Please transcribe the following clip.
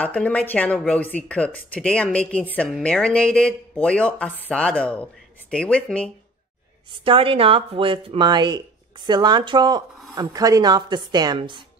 Welcome to my channel, Rosie Cooks. Today I'm making some marinated pollo asado. Stay with me. Starting off with my cilantro, I'm cutting off the stems.